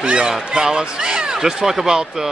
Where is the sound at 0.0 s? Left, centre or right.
Right.